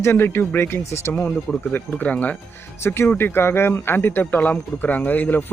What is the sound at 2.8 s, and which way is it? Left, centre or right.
Speech, left.